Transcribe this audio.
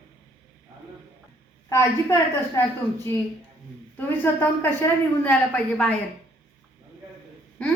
काळजी करत असणार तुमची. तुम्ही स्वतःहून कशाला निघून जायला पाहिजे बाहेर?